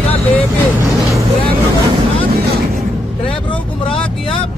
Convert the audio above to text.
लेके ड्राइवरों को गुमराह किया।